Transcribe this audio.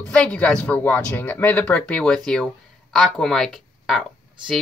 Thank you guys for watching. May the brick be with you. AquaMike out. See